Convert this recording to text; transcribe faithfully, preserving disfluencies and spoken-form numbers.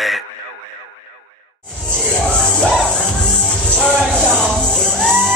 All right, y'all.